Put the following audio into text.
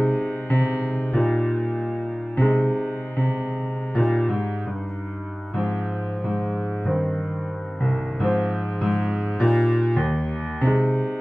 (no speech)